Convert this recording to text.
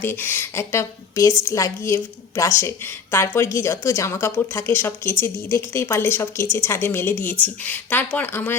একটা পেস্ট লাগিয়ে ব্রাশে, তারপর গিয়ে যত জামা কাপড় থাকে সব কেচে দিই। দেখতেই পারলে সব কেচে ছাদে মেলে দিয়েছি। তারপর আমার।